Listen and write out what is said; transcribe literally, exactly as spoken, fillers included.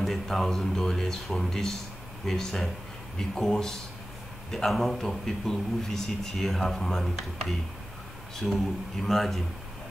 Hundred thousand dollars from this website because the amount of people who visit here have money to pay. So imagine.